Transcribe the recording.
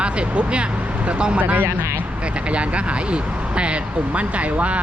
เสร็จปุ๊บเนี่ยจะต้องมานั่ง จักรยานหาย จักรยานก็หายอีก แต่ผมมั่นใจว่า